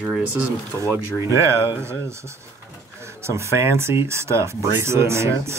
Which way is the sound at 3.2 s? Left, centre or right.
Right.